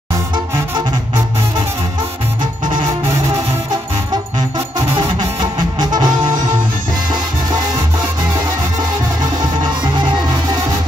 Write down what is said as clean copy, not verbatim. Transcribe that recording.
(no speech)